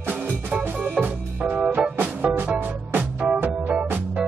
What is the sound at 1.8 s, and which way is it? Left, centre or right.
Music, right.